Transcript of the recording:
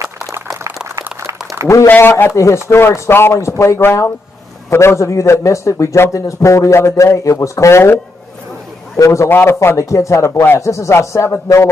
We are at the historic Stallings Playground. For those of you that missed it, we jumped in this pool the other day. It was cold. It was a lot of fun. The kids had a blast. This is our seventh NOLA.